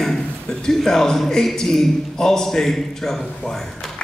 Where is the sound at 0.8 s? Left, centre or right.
Centre.